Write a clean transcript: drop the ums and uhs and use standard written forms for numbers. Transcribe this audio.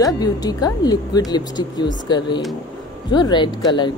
Beauty का liquid lipstick use कर रही हूँ जो रेड कलर।